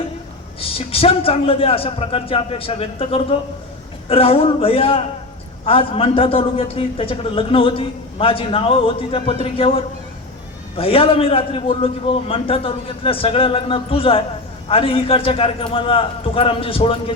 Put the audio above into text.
शिक्षण चांगलं द्या अशा प्रकारची अपेक्षा व्यक्त करतो. राहुल भैया आज मंठा तालुक्यातली त्याच्याकडे लग्न होती, माझी नावं होती त्या पत्रिकेवर. भैयाला मी रात्री बोललो की बाबा, मंठा तालुक्यातल्या सगळ्या लग्नात तूच आहे आणि इकडच्या कार्यक्रमाला तुकारामजी सोळंके.